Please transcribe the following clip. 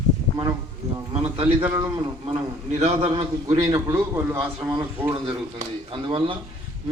మనం మన తల్లిదండ్రులు మనం నిరాదరణకు గురైనప్పుడు వాళ్ళు ఆశ్రమాలకు పోవడం జరుగుతుంది. అందువల్ల.